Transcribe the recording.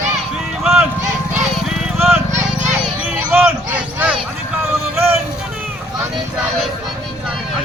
We want, we want, we want. అధికారులు వెంటనే.